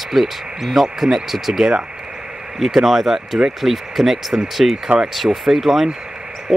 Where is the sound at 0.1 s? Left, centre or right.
Centre.